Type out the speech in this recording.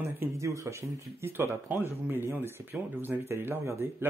On a fait une vidéo sur la chaîne YouTube Histoire d'apprendre, je vous mets le lien en description, je vous invite à aller la regarder, la